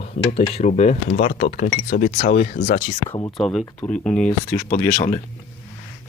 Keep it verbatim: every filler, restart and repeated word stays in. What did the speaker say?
Do tej śruby warto odkręcić sobie cały zacisk hamulcowy, który u niej jest już podwieszony.